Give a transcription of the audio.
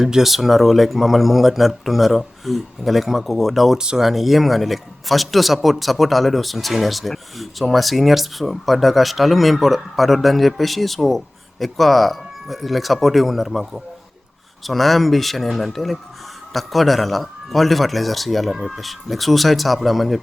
Help చేస్తున్నారు, like మమ్మల్ని ముంగట నడుపుతున్నారు. ఇంకా లైక్ మాకు డౌట్స్ కానీ ఏం కానీ, like first support already వస్తుంది సీనియర్స్ది. సో మా సీనియర్స్ పడ్డ కష్టాలు మేము పడొద్దని చెప్పేసి, సో ఎక్కువ లైక్ సపోర్టివ్గా ఉన్నారు మాకు. సో నా అంబిషన్ ఏంటంటే లైక్ తక్కువ ధరల క్వాలిటీ ఫర్టిలైజర్స్ ఇవ్వాలని చెప్పేసి, లైక్ సూసైడ్స్ ఆపదామని చెప్పి.